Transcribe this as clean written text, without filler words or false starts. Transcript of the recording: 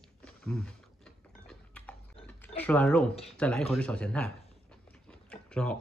吃完肉再来一口这小咸菜，真好。